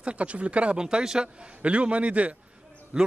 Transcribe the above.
تلقى تشوف الكراهب مطيشه. اليوم نداء.